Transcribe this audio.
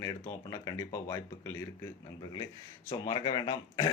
எடுத்தோம் அப்படின்னா கண்டிப்பாக வாய்ப்புகள் இருக்குது நண்பர்களே. ஸோ மறக்க வேண்டாம்.